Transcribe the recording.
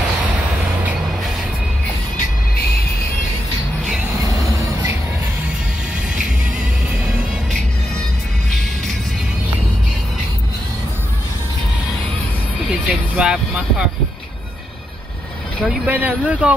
Look at Jay drive my car. Girl, you better not look.